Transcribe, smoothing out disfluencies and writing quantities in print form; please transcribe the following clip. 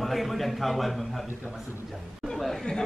Melakukan kawan menghabiskan masa bujang.